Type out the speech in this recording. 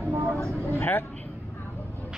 แพะ